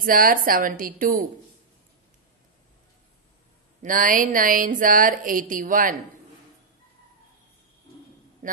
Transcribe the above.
Are 72. 9 nines are 81.